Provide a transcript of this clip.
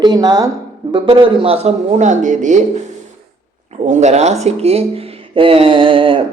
எப்படின்னா, பிப்ரவரி மாதம் 3ஆம் தேதி உங்கள் ராசிக்கு.